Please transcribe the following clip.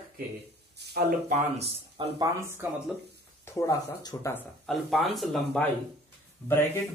के अल्पांश, अल्पांश का मतलब थोड़ा सा, छोटा सा, अल्पांश लंबाई ब्रैकेट।